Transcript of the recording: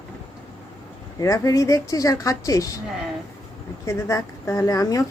হেরাফেরি দেখছিস আর খাচ্ছিস? হ্যাঁ। খেতে থাক তাহলে, আমিও।